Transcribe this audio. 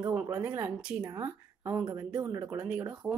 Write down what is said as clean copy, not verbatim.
உன் குழந்தைங்களை அனுப்பிச்சின்னா அவங்க வந்து உன்னோட குழந்தையோட ஹோம்.